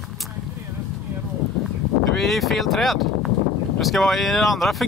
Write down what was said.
Du är i fel träd. Du ska vara i den andra.